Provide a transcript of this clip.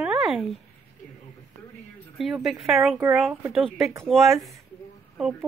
Hi. Are you a big feral girl with those big claws? Oh.